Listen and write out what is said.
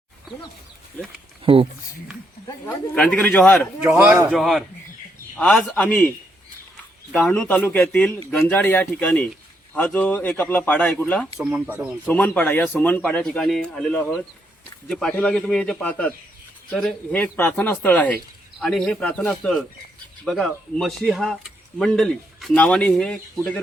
हो. क्रांतिकारी जोहार. जोहार, जोहार. आज आम्ही डहाणू तालुक्यातील गंजाड या ठिकाणी हा जो एक आपला पाडा आहे, कुठला? सोमनपाडा. या सोमनपाडा ठिकाणी आलेलो आहोत. जे पाठीमागे तुम्ही हे जे पाहतात, तर हे एक प्रार्थना स्थळ आहे आणि हे प्रार्थना स्थळ बघा, मशिहा मंडली नावाने हे कुठेतरी.